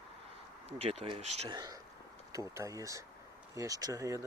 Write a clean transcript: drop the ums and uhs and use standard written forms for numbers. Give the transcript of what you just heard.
Gdzie to jeszcze? Tutaj jest jeszcze jeden.